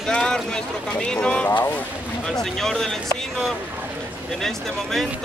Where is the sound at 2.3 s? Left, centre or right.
Centre.